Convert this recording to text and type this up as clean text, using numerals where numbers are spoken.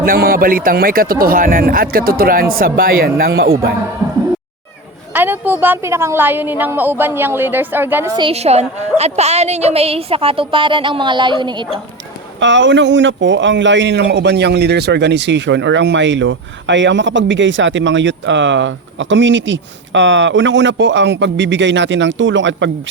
Ng mga balitang may katotohanan at katuturan sa bayan ng Mauban. Ano po ba ang pinakang layunin ng Mauban Young Leaders Organization at paano nyo maiisakatuparan ang mga layunin ito? Unang-una po, ang layunin ng Mauban Young Leaders Organization or ang MILO ay ang makapagbigay sa ating mga youth community. Unang-una po, ang pagbibigay natin ng tulong at